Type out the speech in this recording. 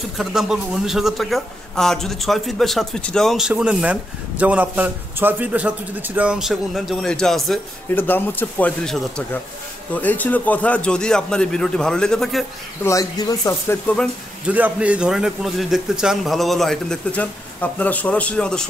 Fit খাটের দাম পড়বে 19,000 টাকা। আর যদি 6 feet by 7 fit Chittagong সেগুনের নেন, যেমন আপনার 6 feet by 7 fit যদি চিটাগং সেগুন নেন, যেমন এটা আছে, এটার দাম হচ্ছে 35,000 টাকা। তো এই ছিল কথা। যদি আপনার এই ভিডিওটি ভালো লেগে থাকে একটা লাইক দিবেন, সাবস্ক্রাইব করবেন। যদি আপনি এই ধরনের কোনো জিনিস দেখতে চান, ভালো ভালো আইটেম দেখতে চান, আপনারা সরাসরি আমাদের।